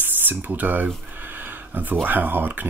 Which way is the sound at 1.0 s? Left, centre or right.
Right.